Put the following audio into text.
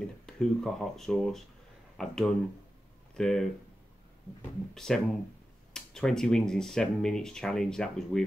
The Puka hot sauce. I've done the 20 wings in 7 minutes challenge. That was with